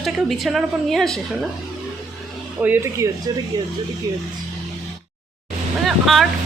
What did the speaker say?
কেউ বিছানার উপর নিয়ে আসে শোনা। ওই ওটা কি হচ্ছে, ওটা কি হচ্ছে, ওটা কি হচ্ছে, মানে আর্ট।